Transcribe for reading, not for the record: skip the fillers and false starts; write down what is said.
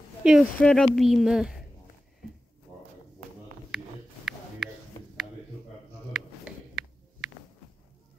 Już robimy.